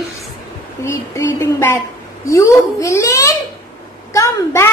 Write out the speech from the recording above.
Retreating back. You villain! Come back!